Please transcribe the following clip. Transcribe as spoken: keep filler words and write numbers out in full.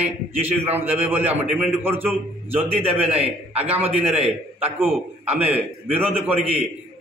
GC ground ଦେବେ ବୋଲି ଆମେ ଡିମାଣ୍ଡ କରୁଛୁ। ଯଦି ଦେବେ ନାହିଁ, ଆଗାମୀ ଦିନରେ ତାକୁ ଆମେ ବିରୋଧ କରିକି।